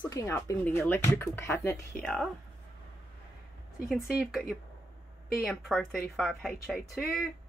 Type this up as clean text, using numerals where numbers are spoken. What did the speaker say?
Looking up in the electrical cabinet here, so you can see you've got your BM Pro 35 HA2.